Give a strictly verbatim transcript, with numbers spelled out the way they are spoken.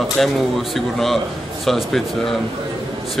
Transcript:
Klemnu, sigurno sada spet se.